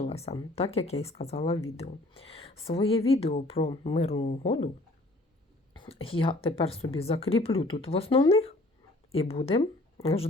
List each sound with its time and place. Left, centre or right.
0.0 s speech: left
5.7 s speech: left